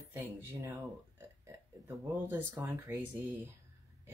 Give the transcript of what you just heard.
Things, you know, the world has gone crazy.